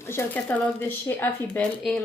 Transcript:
J'ai le catalogue de chez Afibel et